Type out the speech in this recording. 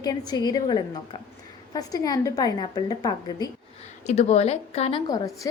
ചേരുവകളെന്ന് നോക്കാം. ഫസ്റ്റ് ഞാനൊരു പൈനാപ്പിളിന്റെ പകുതി ഇതുപോലെ കനം കുറച്ച്.